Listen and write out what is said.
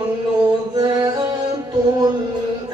ذات.